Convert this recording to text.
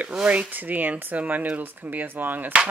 Right to the end so my noodles can be as long as